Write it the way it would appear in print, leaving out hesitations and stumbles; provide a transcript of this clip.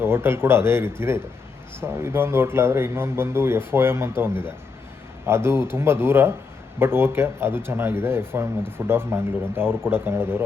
Hotel ಕೂಡ ಅದೇ ರೀತಿಯೇ ಇದೆ. ಸೊ ಇದೊಂದು ಹೋಟ್ಲಾದರೆ ಇನ್ನೊಂದು ಬಂದು FOM ಅಂತ ಒಂದಿದೆ. ಅದು ತುಂಬ ದೂರ, ಬಟ್ ಓಕೆ, ಅದು ಚೆನ್ನಾಗಿದೆ. FOM ಮತ್ತು ಫುಡ್ ಆಫ್ ಮ್ಯಾಂಗ್ಳೂರ್ ಅಂತ, ಅವರು ಕೂಡ ಕನ್ನಡದವರು.